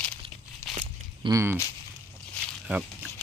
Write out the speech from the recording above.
ครับ